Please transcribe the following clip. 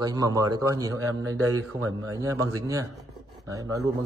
Cái mờ mờ đấy các bác nhìn hộ em đây, đây không phải ấy nhá, băng dính nhá. Đấy, em nói luôn băng.